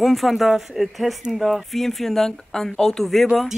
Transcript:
Rumfahren darf, testen darf. Vielen, vielen Dank an Auto Weber.